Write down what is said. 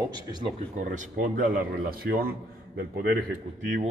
Es lo que corresponde a la relación del Poder Ejecutivo.